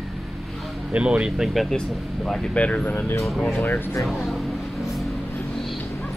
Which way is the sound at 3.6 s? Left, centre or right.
Left.